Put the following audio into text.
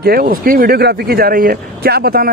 उसकी वीडियोग्राफी की जा रही है, क्या बताना।